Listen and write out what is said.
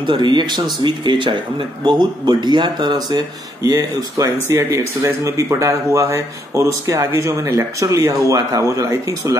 The reactions with HI हमने बहुत बढ़िया तरह से ये उसको एनसीईआरटी एक्सरसाइज में भी पढ़ा हुआ है और उसके आगे जो मैंने लेक्चर लिया हुआ था वो जो I think so.